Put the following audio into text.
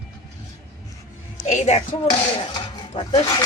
এই দেখো বন্ধুরা, কত।